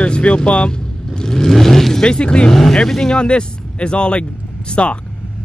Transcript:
Fuel pump. Basically everything on this is all like stock.